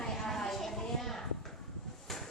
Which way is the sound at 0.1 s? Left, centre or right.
Centre.